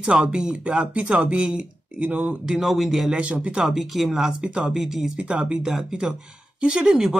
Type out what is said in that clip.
Peter Obi, you know, did not win the election. Peter Obi came last. Peter Obi this, Peter Obi that. Peter, you shouldn't be.